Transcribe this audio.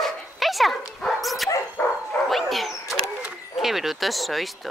¡Esa! ¡Uy! ¡Qué brutos sois todos!